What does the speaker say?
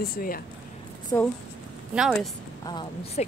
This way. So now it's 6.